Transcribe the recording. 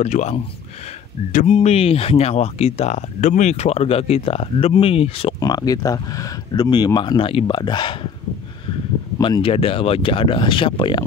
Berjuang demi nyawa kita, demi keluarga kita, demi sukma kita, demi makna ibadah. Menjada wajada, siapa yang